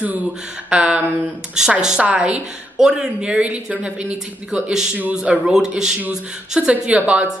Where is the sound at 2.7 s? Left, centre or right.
Centre.